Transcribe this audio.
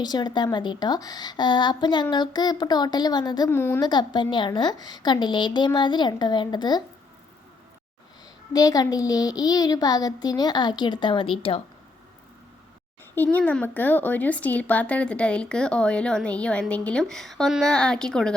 ഒഴിച്ചു കൊടുത്താൽ മതി കേട്ടോ. അപ്പോൾ ഞങ്ങൾക്ക് ഇപ്പോൾ ടോട്ടൽ വന്നത് 3 കപ്പ് തന്നെയാണ്. കണ്ടില്ലേ, ഇതേമാതിരിയാണ് കേട്ടോ വേണ്ടത്. ഇതേ കണ്ടില്ലേ, ഈ ഒരു പാകത്തിന് ആക്കിയെടുത്താൽ മതി കേട്ടോ. ഇനി നമുക്ക് ഒരു സ്റ്റീൽ പാത്രം എടുത്തിട്ട് അതിലേക്ക് ഓയിലോ നെയ്യോ എന്തെങ്കിലും ഒന്ന് ആക്കി കൊടുക്കാം.